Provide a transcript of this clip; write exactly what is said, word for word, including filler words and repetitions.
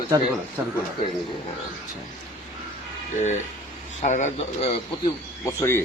চারুকলা, চারুকলা। করে নিব, হ্যাঁ। আচ্ছা। যে সারা প্রতি বছরই।